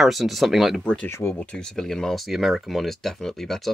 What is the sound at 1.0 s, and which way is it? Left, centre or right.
Speech, left.